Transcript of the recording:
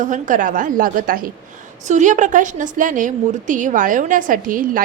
सहन करावा लागत आहे. सूर्यप्रकाश नसल्याने मूर्ती वाळवण्यासाठी.